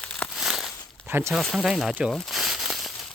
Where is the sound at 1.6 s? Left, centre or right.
Centre.